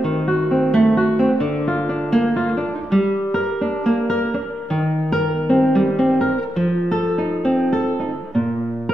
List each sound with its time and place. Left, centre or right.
0.3 s music: centre
3.3 s music: centre